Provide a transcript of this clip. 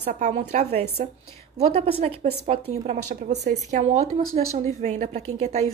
Essa palma travessa. Vou estar passando aqui por esse potinho para mostrar para vocês que é uma ótima sugestão de venda para quem quer estar aí.